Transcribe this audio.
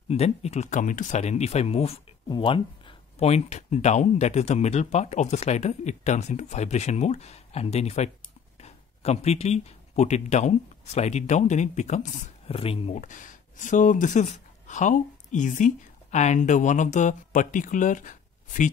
Then it will come into silent. If I move one point down, that is the middle part of the slider, it turns into vibration mode. And then if I completely put it down, slide it down, then it becomes ring mode. So this is how easy and one of the particular features.